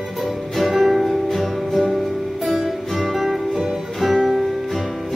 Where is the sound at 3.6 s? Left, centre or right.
Centre.